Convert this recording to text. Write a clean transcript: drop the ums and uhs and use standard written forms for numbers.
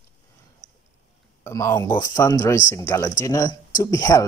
Maongo fundraising gala dinner to be held